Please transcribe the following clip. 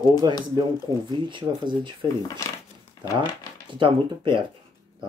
Ou vai receber um convite e vai fazer diferente, tá? Que tá muito perto, tá?